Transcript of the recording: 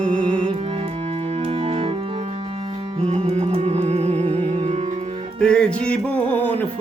এ জীবন।